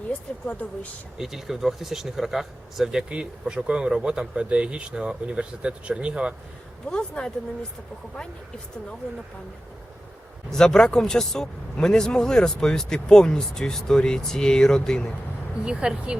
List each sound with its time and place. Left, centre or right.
0.4 s a woman's voice: left
1.2 s speech: centre
6.8 s speech: centre
10.5 s speech: centre
15.6 s speech: centre